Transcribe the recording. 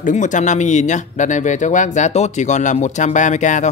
Đứng 150.000 nhá. Đợt này về cho các bác giá tốt chỉ còn là 130k thôi.